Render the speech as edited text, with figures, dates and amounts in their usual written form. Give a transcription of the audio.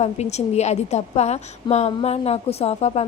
పంపించింది. అది తప్ప మా అమ్మ నాకు సోఫా.